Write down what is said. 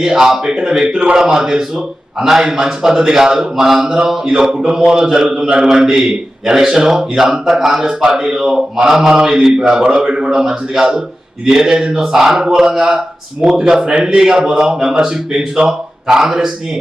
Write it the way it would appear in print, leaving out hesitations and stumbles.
ఆ పెట్టిన వ్యక్తులు కూడా మాకు తెలుసు. అన్నా ఇది మంచి పద్ధతి కాదు, మనందరం ఇది ఒక కుటుంబంలో జరుగుతున్నటువంటి ఎలక్షన్, ఇదంతా కాంగ్రెస్ పార్టీలో మనం ఇది గొడవ పెట్టుకోవడం మంచిది కాదు. ఇది ఏదైతుందో సానుకూలంగా స్మూత్ గా ఫ్రెండ్లీగా పోదాం, మెంబర్షిప్ పెంచుదాం, కాంగ్రెస్ ని.